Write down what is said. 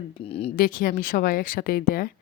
দেখি আমি সবাই একসাথেই দেয়।